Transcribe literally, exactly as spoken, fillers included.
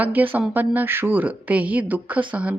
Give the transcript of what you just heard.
वैराग्यसंपन्न शूर तेही दुःख सहन.